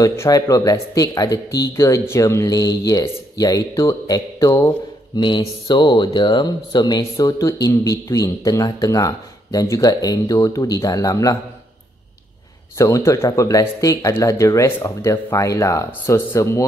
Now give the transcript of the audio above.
So triploblastic ada tiga germ layers, iaitu ecto, mesoderm. So meso tu in between, tengah-tengah, dan juga endo tu di dalam lah. So untuk triploblastic adalah the rest of the phyla. So semua